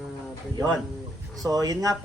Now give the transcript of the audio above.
Yon. So, yun nga.